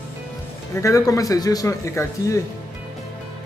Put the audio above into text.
Regardez comment ses yeux sont écarquillés.